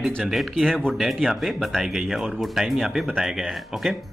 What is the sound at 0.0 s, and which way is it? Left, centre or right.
Speech, centre.